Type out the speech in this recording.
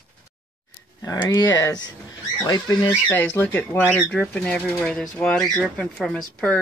There he is, wiping his face. Look at water dripping everywhere. There's water dripping from his purse.